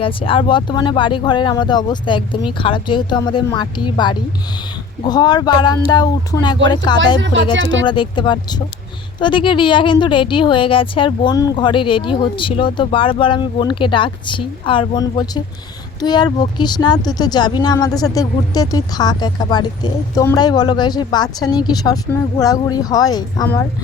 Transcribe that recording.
গেছে। আর বর্তমানে বাড়ি ঘরের আমাদের অবস্থা একদমই খারাপ, যেহেতু আমাদের মাটির বাড়ি, ঘর বারান্দা উঠোন একবারে কাদায় ভরে গেছে, তোমরা দেখতে পাচ্ছ। তো ওদিকে রিয়া কিন্তু রেডি হয়ে গেছে, আর বোন ঘরে রেডি হচ্ছিল। তো বারবার আমি বোনকে ডাকছি, আর বোন বলছে তুই আর বকিস না, তুই তো যাবি না আমাদের সাথে ঘুরতে, তুই থাক একা বাড়িতে। তোমরাই বলো গাইস, বাচ্চা নিয়ে কি সবসময় ঘোরাঘুরি হয় আমার?